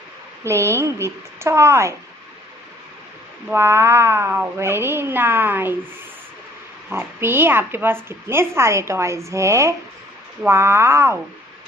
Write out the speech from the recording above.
Playing with toy. Wow, very nice. Happy, आपके पास कितने सारे टॉयज है। वाव।